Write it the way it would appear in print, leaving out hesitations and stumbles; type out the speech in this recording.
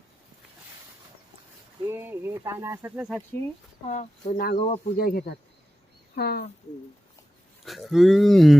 हे हे ताना असतात ना साक्षी, तो नागोबा पूजा घेतात. हा.